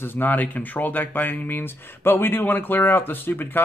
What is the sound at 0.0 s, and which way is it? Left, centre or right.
Speech, left.